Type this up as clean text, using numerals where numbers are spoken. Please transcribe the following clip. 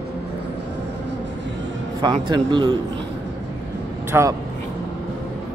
Fontainebleau. Top.